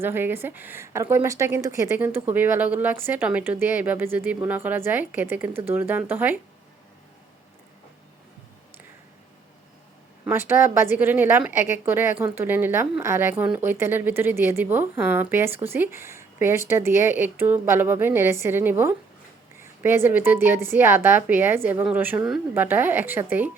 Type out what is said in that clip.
হয়ে গেছে। আর কই মাছটা কিন্তু খেতে কিন্তু খুবই ভালো লাগছে। টমেটো দিয়ে এভাবে যদি বোনা করা যায় খেতে কিন্তু দুর্দান্ত হয়। মাছটা বাজি করে নিলাম, এক এক করে এখন তুলে নিলাম। আর এখন ওই তেলের ভিতরে দিয়ে দিব পেঁয়াজ কুচি। পেঁয়াজটা দিয়ে একটু ভালোভাবে নেড়ে ছেড়ে নিব। পেঁয়াজের ভিতরে দিয়ে দিছি আদা, পেঁয়াজ এবং রসুন বাটা একসাথেই।